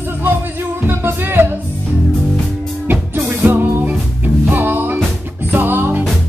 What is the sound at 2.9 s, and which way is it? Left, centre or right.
Music, right.